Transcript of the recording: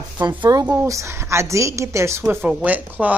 From Frugals, I did get their Swiffer wet cloth.